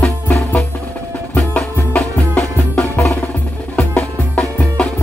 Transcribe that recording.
(no speech)